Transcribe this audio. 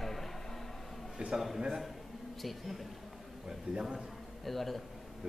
Obra. ¿Esa es la primera? Sí, es la primera. Bueno, ¿te llamas? Eduardo.